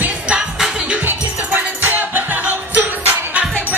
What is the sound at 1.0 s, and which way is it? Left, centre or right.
Music, right.